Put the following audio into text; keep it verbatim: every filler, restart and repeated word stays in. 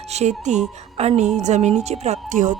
शेती आणि जमिनीची प्राप्ती होते.